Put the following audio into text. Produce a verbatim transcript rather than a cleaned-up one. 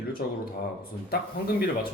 일률적으로 다 무슨 딱 황금비를 맞춰.